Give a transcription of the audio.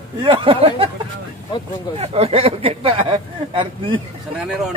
Iya. Oke, tak. Ardi. Senengane.